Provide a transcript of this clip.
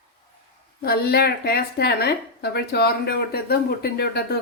നല്ല ടേസ്റ്റാണ്. അപ്പോൾ ചോറിന്റെ കൂട്ടത്തും പുട്ടിന്റെ കൂട്ടത്തും.